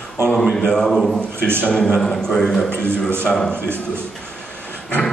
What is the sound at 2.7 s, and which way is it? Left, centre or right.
Speech, right.